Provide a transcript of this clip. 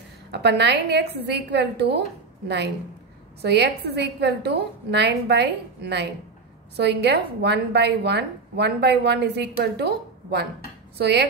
அப்போ 9x is equal to 9. So x is equal to 9 by 9. So இங்கே 1 by 1, 1 by 1 is equal to 1. So x.